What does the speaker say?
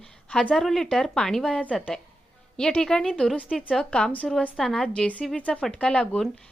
हजारो लिटर पाणी वाया जात आहे. या ठिकाणी दुरुस्तीचं काम सुरू असताना जेसीबीचा फटका लागून.